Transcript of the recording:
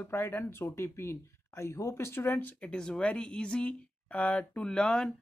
Pride and zotepine. I hope students it is very easy to learn.